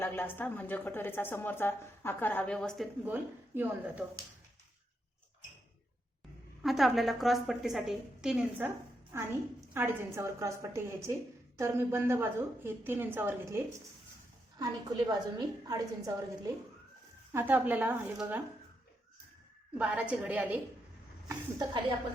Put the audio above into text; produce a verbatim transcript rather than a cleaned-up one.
लागला असता, म्हणजे कटोरीचा समोरचा आकार हा व्यवस्थित गोल येऊन जातो. आता आपल्याला क्रॉस पट्टीसाठी तीन इंच आणि अडीच इंचावर क्रॉस पट्टी घ्यायची. तर मी बंद बाजू ही तीन इंचावर घेतली आणि खुली बाजू मी अडीच इंचावर घेतली. आता आपल्याला हे बघा, बाराची घडी आली. तर खाली आपण.